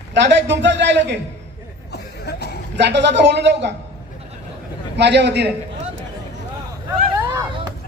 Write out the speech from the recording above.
दादा, एक तुमचाच डायलॉग आहे. जाता जाता बोलून जाऊ का माझ्या वतीने?